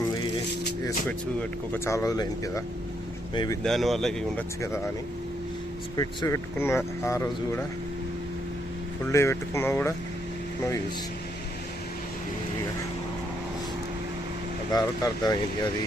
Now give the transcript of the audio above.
ఏ స్పెట్స్ పెట్టుకోక చాలా రోజులు అయింది కదా, మేబీ దానివల్ల ఇవి ఉండొచ్చు కదా అని స్పెట్స్ పెట్టుకున్న ఆ రోజు కూడా ఫుల్ డే పెట్టుకున్నా కూడా నో యూస్. ఇక తర్వాత అర్థమైంది అది.